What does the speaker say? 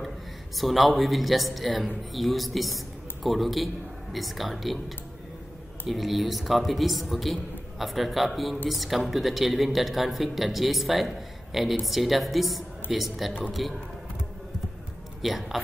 So now we will just use this code. Okay, this content we will use, copy this. Okay, after copying this, come to the tailwind.config.js file and instead of this paste that. Okay, yeah,